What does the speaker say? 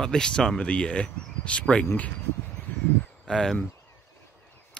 At this time of the year, spring,